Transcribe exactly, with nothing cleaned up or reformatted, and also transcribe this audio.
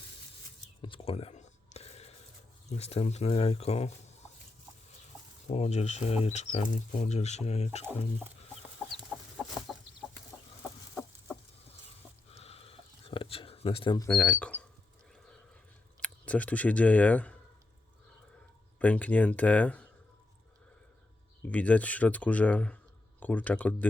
Odkładam. Następne jajko. Podziel się jajeczkami, podziel się jajeczkami. Słuchajcie, następne jajko. Coś tu się dzieje. Pęknięte. Widać w środku, że kurczak oddycha.